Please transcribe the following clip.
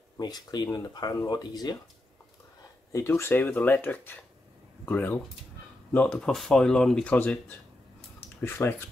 Makes cleaning the pan a lot easier. They do say with electric grill not to put foil on because it reflects.